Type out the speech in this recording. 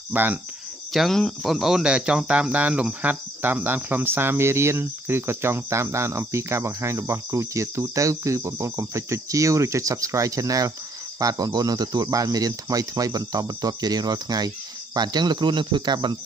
បាទអញ្ចឹងបងប្អូនដែលចង់តាមដានលំហាត់តាមដានខ្លឹមសារមេរៀនឬក៏ចង់តាមដានអំពីការបង្ហាញរបស់គ្រូជាទូទៅគឺបងប្អូនកុំភ្លេចចុចជាវឬចុច Subscribe Channel។ បាទបងប្អូននឹងទទួលបានមេរៀនថ្មីថ្មីបន្តបន្ទាប់ជារៀងរាល់ថ្ងៃ។ បាទអញ្ចឹងលោកគ្រូនឹងធ្វើការបន្ត។